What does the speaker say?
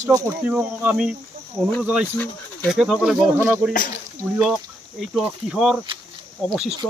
কৰ্তৃপক্ষক আমি অনুৰোধ জনাইছোঁ, তেখেতসকলে গৱেষণা কৰি উলিয়াওক এইটো কিহৰ অৱশিষ্ট।